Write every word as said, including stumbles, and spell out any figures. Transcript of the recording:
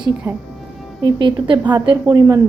খায়। এই পেটুতে ভাতের পরিমাণ।